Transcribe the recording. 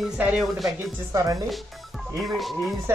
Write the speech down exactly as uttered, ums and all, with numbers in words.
ఈ శారీ ఒకటి తగ్గించిస్తానండి. ఈ ఈ.